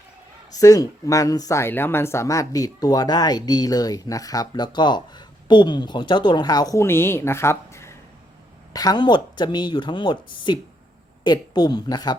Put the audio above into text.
ซึ่งมันใส่แล้วมันสามารถดีดตัวได้ดีเลยนะครับ แล้วก็ปุ่มของเจ้าตัวรองเท้าคู่นี้นะครับ ทั้งหมดจะมีอยู่ทั้งหมด 11 ปุ่มนะครับ